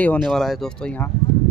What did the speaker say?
होने वाला है दोस्तों यहाँ।